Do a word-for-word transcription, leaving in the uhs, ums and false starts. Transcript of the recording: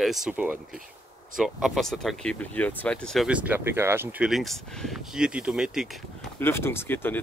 Er ist super ordentlich. So, Abwassertankhebel hier, zweite Serviceklappe, Garagentür links, hier die Dometic Lüftungsgitter.